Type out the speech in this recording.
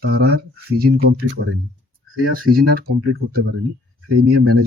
তার আর season complete করেনি, সে আর season আর complete করতে পারেনি। সেই নিয়ে ম্যানেজ।